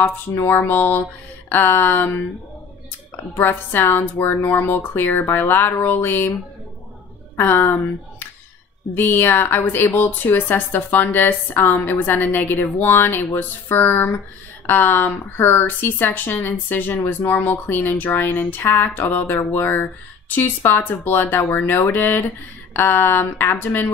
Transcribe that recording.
Normal. Breath sounds were normal, clear bilaterally. I was able to assess the fundus. It was at a -1. It was firm. Her C-section incision was normal, clean, and dry and intact, although there were 2 spots of blood that were noted. Abdomen